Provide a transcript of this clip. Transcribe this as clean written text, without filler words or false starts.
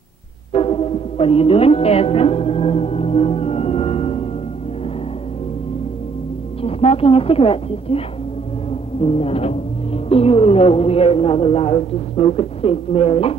What are you doing, Catherine? Just smoking a cigarette, sister. No. You know we are not allowed to smoke at St. Mary's.